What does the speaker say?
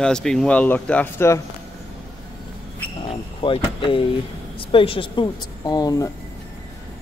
Has been well looked after and quite a spacious boot on.